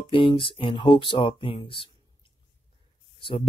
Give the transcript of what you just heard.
Things and hopes all things. So.